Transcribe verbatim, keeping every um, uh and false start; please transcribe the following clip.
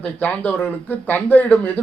சார்ந்தவர்களுக்கு தந்தையிடம் எதிர்.